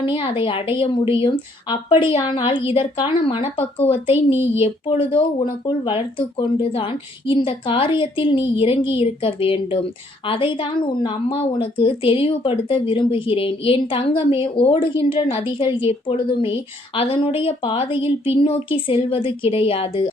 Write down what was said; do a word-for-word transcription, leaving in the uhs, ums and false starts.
அதை அடைய முடியும். அப்படியானால் இதற்கான மனப்பக்குவத்தை நீ எப்பொழுதோ உனக்குள் வளர்த்து கொண்டுதான் இந்த காரியத்தில் நீ இறங்கி இருக்க வேண்டும். அதை தான் உன் அம்மா உனக்கு தெளிவுபடுத்த விரும்புகிறேன். என் தங்கமே, ஓடுகின்ற நதிகள் எப்பொழுதுமே அதனுடைய பாதையில் பின்னோக்கி செல்வது கிடையாது.